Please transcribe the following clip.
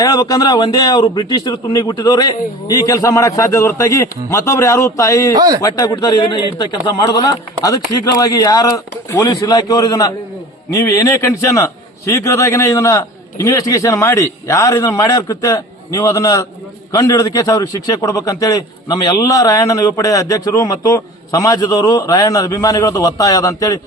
ಹೇಳ್ಬೇಕಂದ್ರ ಒಂದೇ ಅವರು ಬ್ರಿಟಿಷರು ತುಣ್ಣಿಗೆ ಹುಟ್ಟಿದವ್ರೆ ಈ ಕೆಲಸ ಮಾಡಕ್ ಸಾಧ್ಯ ಹೊರತಾಗಿ ಮತ್ತೊಬ್ರು ಯಾರು ತಾಯಿ ಹೊಟ್ಟೆ ಹುಟ್ಟಿದಾರೆ ಇದನ್ನ ಇಂಥ ಕೆಲಸ ಮಾಡೋದಿಲ್ಲ. ಅದಕ್ಕೆ ಶೀಘ್ರವಾಗಿ ಯಾರು ಪೊಲೀಸ್ ಇಲಾಖೆಯವರು ಇದನ್ನ ನೀವು ಏನೇ ಕಂಡೀಷನ್ ಶೀಘ್ರದಾಗಿನೇ ಇದನ್ನ ಇನ್ವೆಸ್ಟಿಗೇಷನ್ ಮಾಡಿ ಯಾರು ಇದನ್ನ ಮಾಡ್ಯಾರ ಕೃತ್ಯ ನೀವು ಅದನ್ನ ಕಂಡು ಹಿಡಿದಕ್ಕೆ ಅವ್ರಿಗೆ ಶಿಕ್ಷೆ ಕೊಡ್ಬೇಕಂತೇಳಿ ನಮ್ಮ ಎಲ್ಲಾ ರಾಯಣ್ಣನ ಯುವಪಡೆಯ ಅಧ್ಯಕ್ಷರು ಮತ್ತು ಸಮಾಜದವರು, ರಾಯಣ್ಣ ಅಭಿಮಾನಿಗಳದ್ದು ಒತ್ತಾಯ ಅದ ಅಂತೇಳಿ.